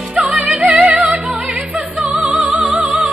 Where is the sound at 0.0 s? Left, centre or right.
Right.